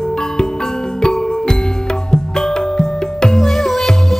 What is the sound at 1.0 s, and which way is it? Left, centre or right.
Music, centre.